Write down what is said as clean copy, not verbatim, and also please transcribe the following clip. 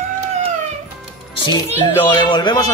Si lo devolvemos.